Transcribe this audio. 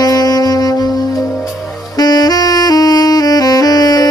(no speech)